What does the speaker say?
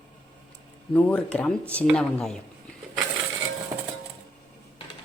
100 gram சின்ன வெங்காயம்.